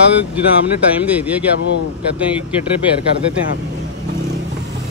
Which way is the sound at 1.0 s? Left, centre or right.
Centre.